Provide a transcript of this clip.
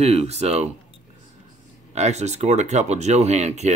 So I actually scored a couple Johan kits.